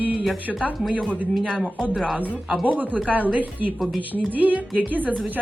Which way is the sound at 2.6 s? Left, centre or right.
Right.